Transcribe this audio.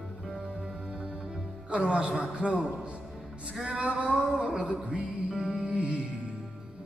Gonna wash my clothes, scrape up all of the grease.